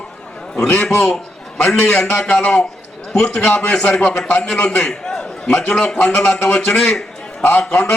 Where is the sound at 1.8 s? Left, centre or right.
Left.